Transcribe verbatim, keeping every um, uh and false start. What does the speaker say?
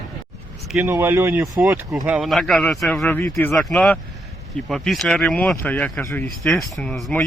Скинув Альоні фотку, а вона каже, це вже вид из окна. Типа після ремонту, я кажу, естественно, з моїм.